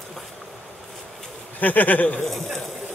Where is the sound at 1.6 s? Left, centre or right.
Left.